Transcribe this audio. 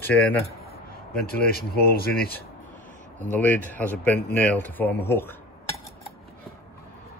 Container, ventilation holes in it, and the lid has a bent nail to form a hook.